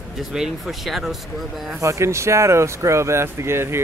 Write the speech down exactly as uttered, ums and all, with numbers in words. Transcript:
Just waiting for Shadow Scrub ass. Fucking Shadow Scrub ass to get here.